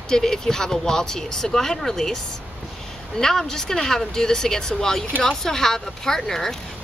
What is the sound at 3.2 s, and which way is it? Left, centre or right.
Speech, centre.